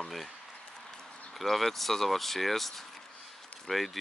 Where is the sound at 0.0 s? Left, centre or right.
Centre.